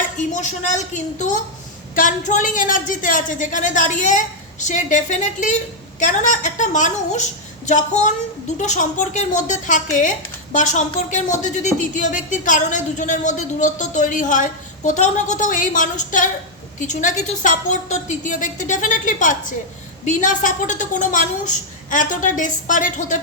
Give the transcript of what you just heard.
Emotional কিন্তু controlling এনার্জিতে আছে, যেখানে দাঁড়িয়ে সে ডেফিনেটলি, কেননা একটা মানুষ যখন দুটো সম্পর্কের মধ্যে থাকে বা সম্পর্কের মধ্যে যদি তৃতীয় ব্যক্তির কারণে দুজনের মধ্যে দূরত্ব তৈরি হয়, কোথাও না কোথাও এই মানুষটার কিছু না কিছু সাপোর্ট তো তৃতীয় ব্যক্তি ডেফিনেটলি পাচ্ছে। বিনা সাপোর্টে তো কোনো মানুষ এতটা ডেসপারেট হতে।